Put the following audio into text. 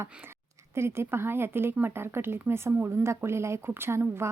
तर इथे पहा, यातील एक मटार कटलेट मी असं मोडून दाखवलेला आहे. खूप छान.